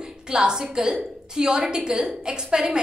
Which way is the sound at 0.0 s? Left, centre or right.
Centre.